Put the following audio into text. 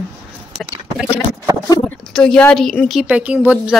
तो यार इनकी पैकिंग बहुत।